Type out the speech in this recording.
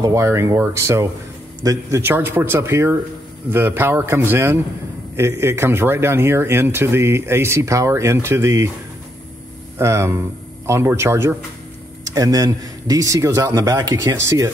The wiring works. So the charge port's up here, the power comes in, it comes right down here into the AC power, into the onboard charger. And then DC goes out in the back. You can't see it.